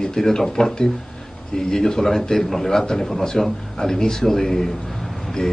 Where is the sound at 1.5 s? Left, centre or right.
Centre.